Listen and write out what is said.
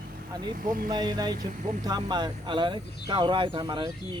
อันนี้ผมในผมทำมาอะไรนะ9 ไร่ทำอะไรที่